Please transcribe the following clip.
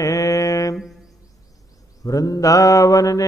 વૃંદાવનને.